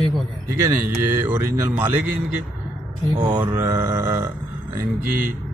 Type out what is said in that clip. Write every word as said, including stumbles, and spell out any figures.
ठीक है नहीं, ये ओरिजिनल मालिक है इनके और इनकी।